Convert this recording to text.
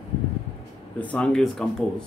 The song is composed.